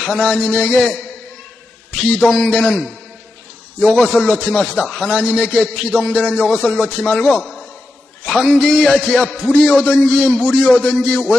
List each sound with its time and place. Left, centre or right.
0.0 s music: centre
0.7 s music: centre
2.0 s a man's voice: left
3.8 s music: centre
4.5 s a man's voice: left; by 5.5 s centre
5.5 s music: centre
6.6 s a man's voice: left
8.2 s music: centre
9.4 s a man's voice: left
11.0 s music: centre